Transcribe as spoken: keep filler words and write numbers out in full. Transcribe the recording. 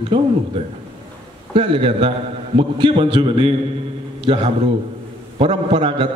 झुक्याउनु हुँदैन। त्यसले गर्दा म के भन्छु भने यो हाम्रो परम्परागत।